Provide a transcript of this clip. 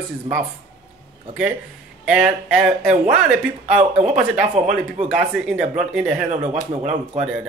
His mouth. Okay? And one of the people, and one person that for among the people, God said, in the blood, in the hand of the watchman, will not require.